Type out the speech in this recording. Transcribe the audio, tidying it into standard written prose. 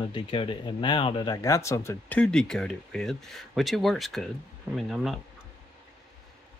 To decode it, and now that I got something to decode it with, which it works good. I mean, I'm not.